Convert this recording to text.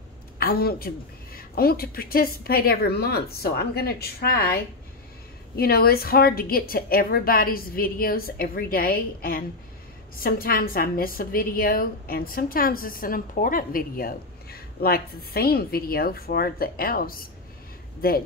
I want to participate every month, so I'm going to try. You know, it's hard to get to everybody's videos every day, and sometimes I miss a video, and sometimes it's an important video, like the theme video for the elves that